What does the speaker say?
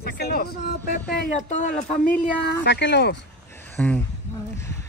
Sáquelos. Saludos, Pepe, y a toda la familia. Sáquelos.